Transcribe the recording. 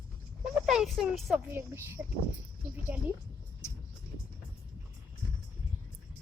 No bo to są miejscowi, jakbyście nie wiedzieli.